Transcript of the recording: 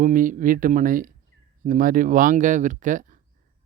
பூமி, வீட்டு மனை இந்த மாதிரி வாங்க விற்க.